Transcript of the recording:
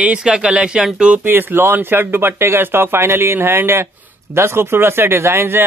इसका collection 2 piece lawn shirt दुपट्टे का stock finally in hand है। 10 खूबसूरत से डिजाइन है।